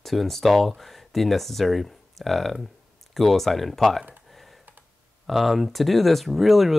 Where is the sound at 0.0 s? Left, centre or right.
Centre.